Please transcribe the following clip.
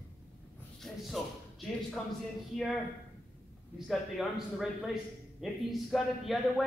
Okay, so James comes in here. He's got the arms in the right place. If he's got it the other way,